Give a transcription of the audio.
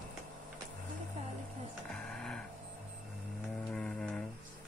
Look at that, look at.